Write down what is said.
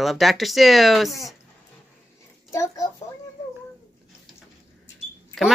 I love Dr. Seuss. Don't go for number one. Come